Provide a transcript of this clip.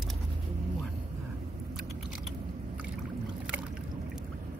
อ้วน